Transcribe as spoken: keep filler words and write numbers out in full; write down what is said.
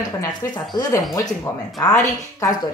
Pentru că ne-ați scris atât de mulți în comentarii că ați dorit.